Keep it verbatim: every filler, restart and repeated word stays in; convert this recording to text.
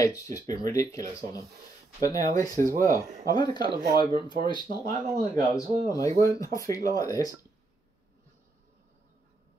Head's just been ridiculous on them. But now this as well. I've had a couple of vibrant forests not that long ago as well, and they weren't nothing like this.